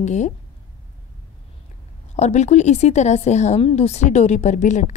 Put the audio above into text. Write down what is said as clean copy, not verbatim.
और बिल्कुल इसी तरह से हम दूसरी डोरी पर भी लटका।